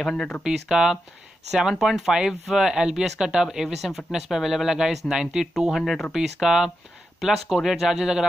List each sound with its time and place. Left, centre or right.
0.1 s speech: centre
0.4 s speech: centre
5.6 s speech: centre
6.1 s speech: centre